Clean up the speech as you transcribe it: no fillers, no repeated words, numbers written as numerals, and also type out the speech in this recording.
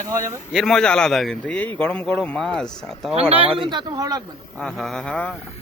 এর মজা আলাদা কিন্তু, এই গরম গরম মাছ, তাও আবার আমাদের ভালো লাগবে না। আহা হা।